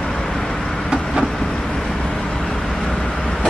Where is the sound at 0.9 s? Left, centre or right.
Right.